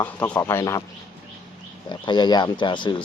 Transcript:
ต้องขออภัยนะครับ แต่พยายามจะสื่อ